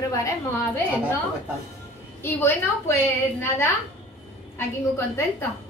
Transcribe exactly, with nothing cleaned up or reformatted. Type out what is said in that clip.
Probaremos a ver, ¿no? A ver cómo están. Y bueno, pues nada, aquí muy contentos.